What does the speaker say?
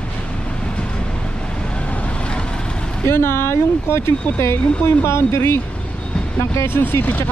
Yun na, yung kotseng puti, yun po yung boundary ng Quezon City tsaka